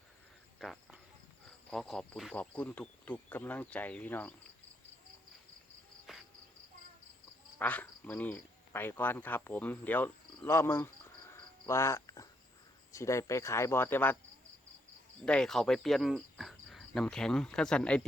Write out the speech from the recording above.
ก็ ขอขอบคุณขอบคุณทุกๆกำลังใจพี่น้อง ปะมื้อนี้ไปก่อนครับผม เดี๋ยวรอมึง ว่า สิได้ไปขายบ่แต่ว่า ได้เข้าไปเปลี่ยน น้ำแข็งคันซั้นไอ